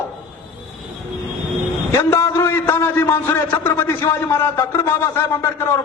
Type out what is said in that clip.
ಎಂದಾದ್ರೂ ಈ ತಾನಾಜಿ ಮಾನ್ಸುರೆ, ಛತ್ರಪತಿ ಶಿವಾಜಿ ಮಹಾರಾಜ್, ಡಾಕ್ಟರ್ ಬಾಬಾ ಸಾಹೇಬ್ ಅಂಬೇಡ್ಕರ್ ಅವರು.